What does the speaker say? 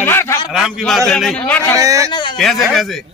आराम की बात है नहीं। कैसे कैसे?